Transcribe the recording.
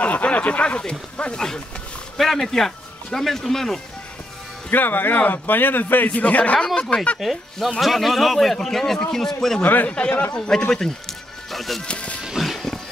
Espérate, pásate, pásate, güey. Espérame, tía. Dame en tu mano. Graba, graba. Mañana el Face. Si lo cargamos, güey. ¿Eh? No, mames, No, güey, porque es que aquí no se puede, güey. A ver. Ahí te voy, Toño.